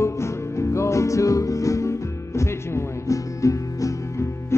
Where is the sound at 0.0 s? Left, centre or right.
Left.